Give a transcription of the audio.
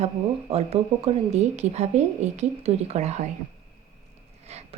অল্প উপকরণ দিয়ে কিভাবে এই কেক তৈরি করা হয়।